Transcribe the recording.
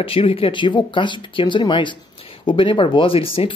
Tiro recreativo ou caça de pequenos animais. O Benê Barbosa, ele sempre